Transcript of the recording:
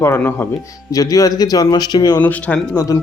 করানো হবে। যদিও আজকে জন্মাষ্টমী অনুষ্ঠান, নতুন।